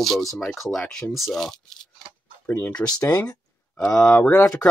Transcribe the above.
Ovos in my collection, so pretty interesting. We're going to have to